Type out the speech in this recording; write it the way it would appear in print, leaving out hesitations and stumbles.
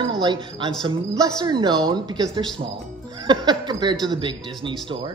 The light on some lesser known, because they're small compared to the big Disney store.